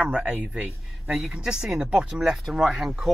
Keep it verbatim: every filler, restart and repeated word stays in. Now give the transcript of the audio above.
A V. Now you can just see in the bottom left and right hand corner.